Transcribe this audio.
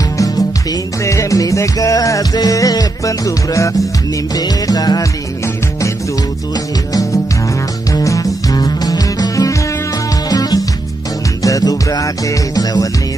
Fiinxee miidhagaa seebban dubra nin beekaaniif hedduutu jira. Hunda dubraa keessa wanni.